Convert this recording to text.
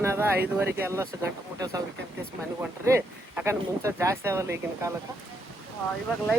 ಅದ 5:30ಗೆ ಎಲ್ಲ ಗಂಟೆ ಮುಟ್ಟೆ ಸಾವಿರ ಕೇಸ್ ಮನೆಗೆ ಹೊಂಟ್ರಿ. ಯಾಕಂದ್ರೆ ಮುಂಚೆ ಜಾಸ್ತಿ ಅವಲ್ಲ ಈಗಿನ ಕಾಲಕ್ಕೆ. ಇವಾಗ.